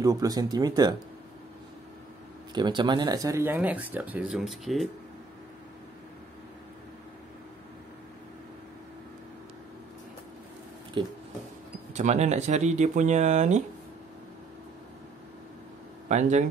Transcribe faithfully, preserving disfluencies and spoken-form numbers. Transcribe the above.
dua puluh sentimeter. Okey, macam mana nak cari yang next? Sekejap saya zoom sikit. Okey. Macam mana nak cari dia punya ni? Panjang.